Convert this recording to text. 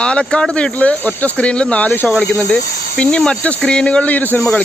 പാലക്കാട് തിയേറ്ററിൽ ഒറ്റ സ്ക്രീനിൽ 4 ഷോ കളിക്കുന്നുണ്ട്. പിന്നെ മറ്റ് സ്ക്രീനുകളിൽ ഈ ഒരു സിനിമ.